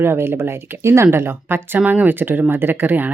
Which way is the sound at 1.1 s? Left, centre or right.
Right.